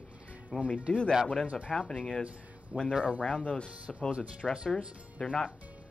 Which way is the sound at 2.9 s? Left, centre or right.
Right.